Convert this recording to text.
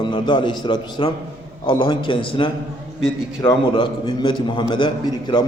Aleyhisselatü Vesselam Allah'ın kendisine bir ikram olarak, ümmeti Muhammed'e bir ikram.